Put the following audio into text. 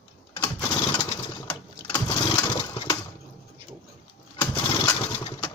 Choke.